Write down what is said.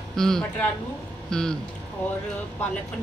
मटर आलू और पालक पनीर।